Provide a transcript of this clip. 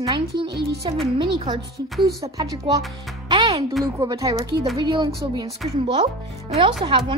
1987 mini cards, which includes the Patrick Roy and Luc Robitaille rookie. The video links will be in the description below. And we also have one.